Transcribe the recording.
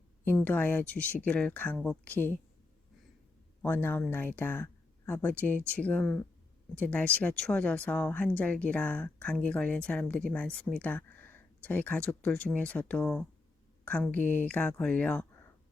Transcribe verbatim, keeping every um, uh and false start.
인도하여 주시기를 간곡히 원하옵나이다. 아버지, 지금 이제 날씨가 추워져서 환절기라 감기 걸린 사람들이 많습니다. 저희 가족들 중에서도 감기가 걸려